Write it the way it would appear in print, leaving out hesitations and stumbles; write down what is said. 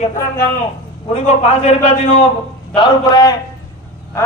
केतरान घालनो, कुणी को 500 रुपया दिनो, दारू पराय,